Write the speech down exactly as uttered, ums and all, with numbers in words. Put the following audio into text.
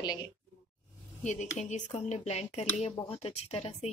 लेंगे। ये देखें जी, इसको हमने ब्लेंड कर लिया बहुत अच्छी तरह से।